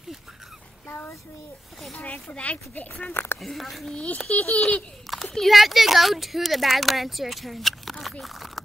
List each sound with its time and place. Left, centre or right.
0.8 s a child's voice: left
2.0 s speech: centre
3.1 s speech: left
3.3 s speech: centre
3.9 s speech: centre
5.1 s speech: centre